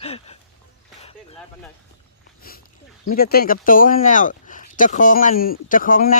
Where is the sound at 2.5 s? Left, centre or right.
Left.